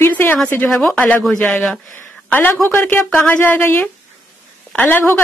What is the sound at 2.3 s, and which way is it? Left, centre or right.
Speech, left.